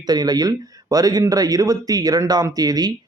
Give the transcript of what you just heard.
நிலையில் வருகின்ற 22ஆம் தேதி.